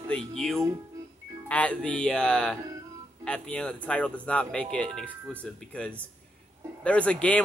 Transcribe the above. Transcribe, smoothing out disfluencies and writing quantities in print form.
The U at the end of the title does not make it an exclusive, because there is a game.